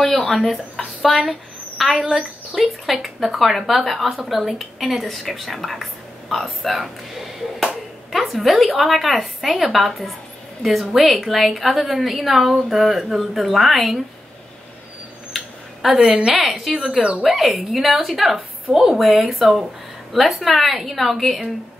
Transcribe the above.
On this fun eye look, please click the card above. I also put a link in the description box also. That's really all I gotta say about this wig. Like, other than, you know, the line, other than that, she's a good wig. You know, she's not a full wig, so let's not, you know, get in.